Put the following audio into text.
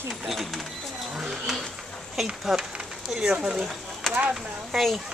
Look at you. Hey, pup. Hey, little puppy. Loud mouth. Hey.